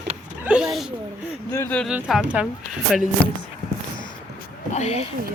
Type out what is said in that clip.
Ver bu arada. Dur dur dur, tamam. Hallederiz. Paylaşmayacağım.